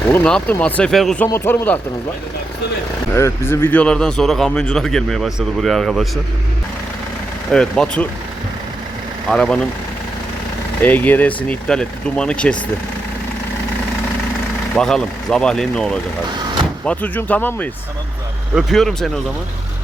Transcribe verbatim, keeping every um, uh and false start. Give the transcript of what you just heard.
Oğlum ne yaptın? Massey Ferguson motoru mu taktınız lan? Evet, bizim videolardan sonra kamyoncular gelmeye başladı buraya arkadaşlar. Evet, Batu arabanın E G R'sini iptal etti. Dumanı kesti. Bakalım sabahleyin ne olacak abi. Batucuğum, tamam mıyız? Tamam abi. Öpüyorum seni o zaman.